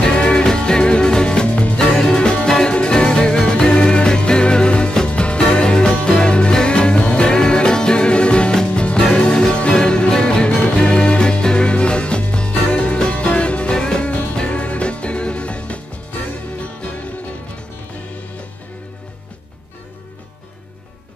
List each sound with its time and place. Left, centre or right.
0.0 s music: left
1.5 s music: left
1.8 s music: centre
13.7 s music: centre
14.0 s music: left
14.3 s music: left